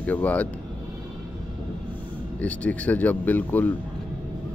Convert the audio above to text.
के बाद स्टिक से जब बिल्कुल।